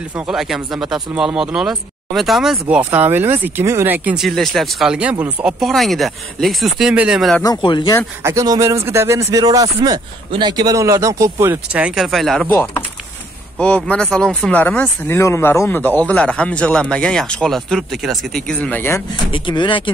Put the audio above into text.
Telefon qilib akamizdan batafsil ma'lumotini olasiz. Davom etamiz. Bu avtomobilimiz 2012-yilda ishlab chiqarilgan, bunisi oppoq rangida Lexus emblemalaridan qo'yilgan. Aka, nomerimizga доверенность beraverasizmi? 12 ballonlardan qo'yib qo'yilibdi, chang kalfaklari bor. Xo'p, mana salon qismlarimiz, linoleumlari o'rnida, oldilari ham jig'lanmagan, yaxshi holatda turibdi, краска tekizilmagan. 2012.